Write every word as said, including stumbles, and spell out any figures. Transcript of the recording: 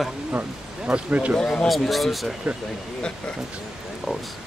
All right. Nice to meet you. Nice to meet you too, sir. Okay. Thank you. Thanks. Always.